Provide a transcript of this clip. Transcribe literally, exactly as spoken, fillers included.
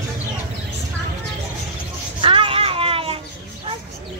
আয় আয় আয় আয়।